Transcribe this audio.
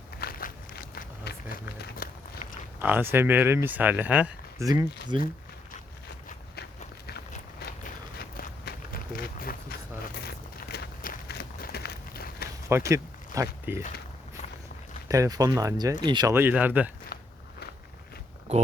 ASMR. ASMR misali he? Zing zing. GoPro'suz sarmaz. Fakir taktiği. Telefonla anca inşallah ileride.